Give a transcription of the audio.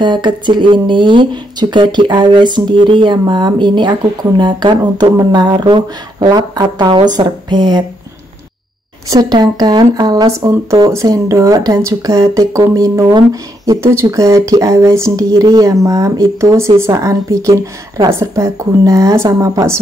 Kecil ini juga DIY sendiri ya Mam. Ini aku gunakan untuk menaruh lap atau serbet. Sedangkan alas untuk sendok dan juga teko minum itu juga DIY sendiri ya Mam. Itu sisaan bikin rak serbaguna sama Pak.